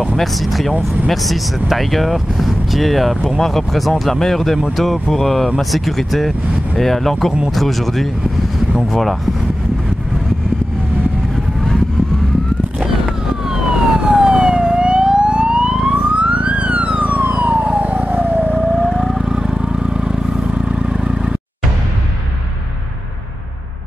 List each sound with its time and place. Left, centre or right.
0.2 s speech: centre
13.9 s emergency vehicle: right
16.2 s police car: right
17.3 s emergency vehicle: right
18.9 s vehicle: centre
19.4 s vehicle: centre